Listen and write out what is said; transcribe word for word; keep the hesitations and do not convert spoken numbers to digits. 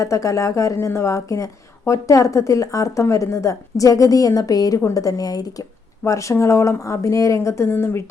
കലാകാരൻ എന്ന വാക്കിന് ഒറ്റ അർത്ഥത്തിൽ അർത്ഥം വരുന്നത് ജഗതി എന്ന പേരുകൊണ്ട് തന്നെയായിരിക്കും. വർഷങ്ങളോളം അഭിനയ രംഗത്ത് നിന്നും വിട്ടു.